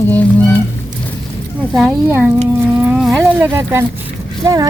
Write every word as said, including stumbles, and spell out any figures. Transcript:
Gini. Ni sayang. Alah, alah, kakak. Jangan.